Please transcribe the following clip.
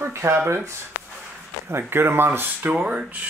Cabinets, got a good amount of storage.